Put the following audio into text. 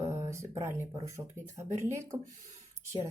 Пральний порошок від Faberlic. Ще раз.